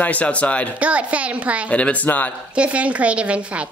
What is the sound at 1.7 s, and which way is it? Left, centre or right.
Speech, centre.